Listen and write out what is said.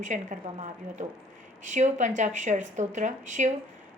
પૂજન કરવામાં આવ્યું હતું. શિવ પંચાક્ષર સ્તોત્ર, શિવ.